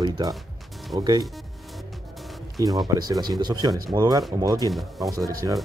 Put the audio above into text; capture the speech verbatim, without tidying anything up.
Ahorita, OK. Y nos va a aparecer las siguientes opciones: modo hogar o modo tienda. Vamos a seleccionar.